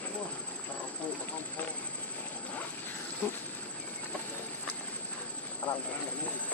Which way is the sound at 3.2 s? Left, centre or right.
Left.